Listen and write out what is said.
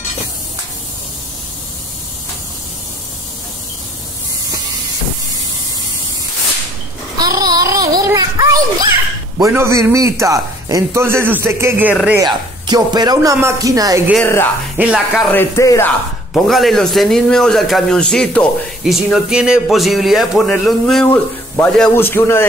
R, R, firma, oiga. Bueno, firmita, entonces usted que guerrea, que opera una máquina de guerra en la carretera, póngale los tenis nuevos al camioncito y si no tiene posibilidad de poner los nuevos, vaya busque una de